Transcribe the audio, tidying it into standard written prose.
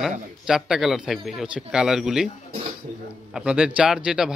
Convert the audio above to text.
না, চারটা কালার থাকবে। এই হচ্ছে কালারগুলি, আপনাদের যার যেটা।